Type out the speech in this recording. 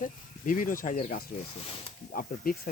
বিভিন্ন সাইজের গাছ রয়েছে। আপনার বিগ সাইজ।